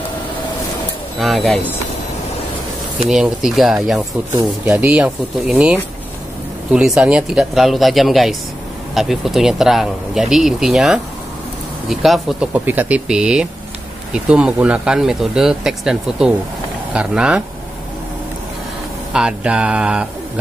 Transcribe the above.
Nah guys, ini yang ketiga, yang foto. Jadi yang foto ini tulisannya tidak terlalu tajam guys, tapi fotonya terang. Jadi intinya jika fotokopi KTP itu menggunakan metode teks dan foto, karena ada.